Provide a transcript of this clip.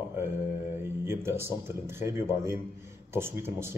يبدأ الصمت الانتخابي وبعدين تصويت المصريين.